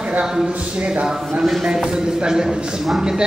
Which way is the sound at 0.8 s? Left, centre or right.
Right.